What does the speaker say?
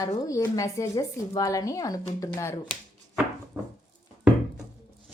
ఏం మెసేజెస్ ఇవ్వాలని అనుకుంటున్నారు?